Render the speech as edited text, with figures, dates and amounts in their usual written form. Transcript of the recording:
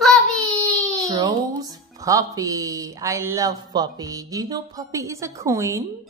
Puppy! Trolls Poppy. I love Poppy. Do you know Poppy is a queen?